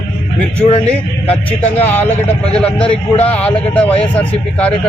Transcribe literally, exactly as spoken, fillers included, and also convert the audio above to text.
మీరు చూడండి. ఖచ్చితంగా ఆళ్లగడ్డ ప్రజలందరికీ కూడా, ఆళ్లగడ్డ వైఎస్ఆర్సీపీ కార్యకర్తలు.